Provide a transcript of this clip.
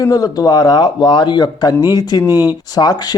ద్వారా వారి యొక్క నీతిని సాక్ష్య.